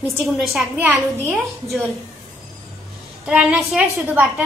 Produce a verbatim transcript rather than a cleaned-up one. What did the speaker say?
মিষ্টি কুমড়োর শাক দিয়ে আলু দিয়ে ঝোল। তো রান্না শেষ, শুধু ভাতটা।